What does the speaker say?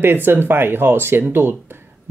被蒸发以后，咸度。